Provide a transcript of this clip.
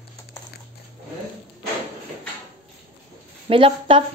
May laptop.